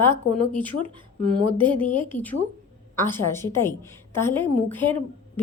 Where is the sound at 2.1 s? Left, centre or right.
Centre.